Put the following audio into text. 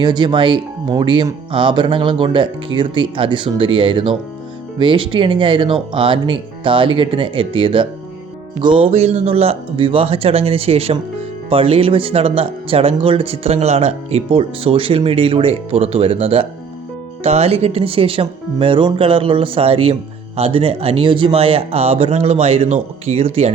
അനുയോജ്യമായി മുടിയും ആഭരണങ്ങളും കൊണ്ട് കീർത്തി അതിസുന്ദരിയായിരുന്നു. വേഷ്ടിയണിഞ്ഞായിരുന്നു ആന്റണി താലികെട്ടിന് എത്തിയത്. ഗോവയിൽ നിന്നുള്ള വിവാഹ ചടങ്ങിന് ശേഷം പള്ളിയിൽ വെച്ച് നടന്ന ചടങ്ങുകളുടെ ചിത്രങ്ങളാണ് ഇപ്പോൾ സോഷ്യൽ മീഡിയയിലൂടെ പുറത്തുവരുന്നത്. താലികെട്ടിന് ശേഷം മെറൂൺ കളറിലുള്ള സാരിയും അതിന് അനുയോജ്യമായ ആഭരണങ്ങളുമായിരുന്നു കീർത്തി.